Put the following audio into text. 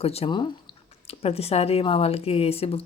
వచ్చాము. ప్రతిసారి మా వాళ్ళకి ఏసీ బుక్.